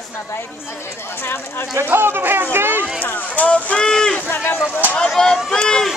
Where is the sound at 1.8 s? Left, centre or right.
Right.